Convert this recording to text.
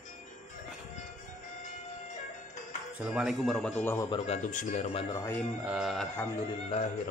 Assalamualaikum warahmatullahi wabarakatuh. Bismillahirrahmanirrahim. Alhamdulillahirabbil.